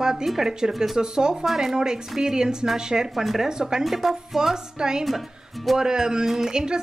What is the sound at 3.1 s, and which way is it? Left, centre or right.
Speech, centre.